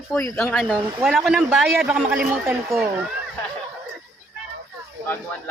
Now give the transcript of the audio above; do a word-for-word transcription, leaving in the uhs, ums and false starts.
Po yung ang ano, wala ko ng bayad, baka makalimutan ko.